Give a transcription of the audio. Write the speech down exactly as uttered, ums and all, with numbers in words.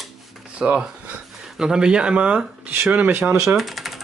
So, und dann haben wir hier einmal die schöne mechanische.